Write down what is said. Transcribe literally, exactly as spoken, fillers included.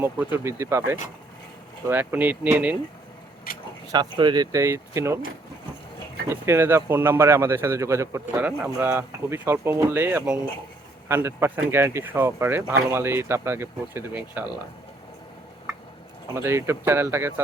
প্রচুর বৃদ্ধি পাবে। তো এখনই ইট নিয়ে নিন, সাশ্রয়ী রেটে ইট কিনুন। স্ক্রিনে দেওয়া ফোন নাম্বারে আমাদের সাথে যোগাযোগ করতে পারেন। আমরা খুবই স্বল্প মূল্যে এবং hundred percent guarantee সহকারে ভালো মালের ইট আপনাকে পৌঁছে দেবো ইনশাআল্লাহ। আমাদের ইউটিউব চ্যানেলটাকে।